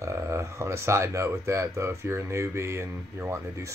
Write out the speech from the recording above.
On a side note with that, though, if you're a newbie and you're wanting to do